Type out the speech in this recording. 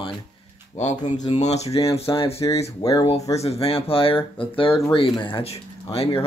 Welcome to the Monster Jam 5 Series, Werewolf vs. Vampire, the third rematch. I'm your